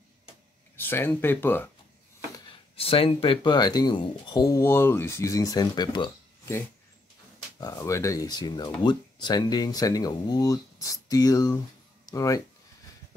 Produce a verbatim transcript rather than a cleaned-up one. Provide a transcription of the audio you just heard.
Sandpaper. Sandpaper, I think whole world is using sandpaper. Okay, uh, whether it's in a wood sanding, sanding a wood, steel, all right.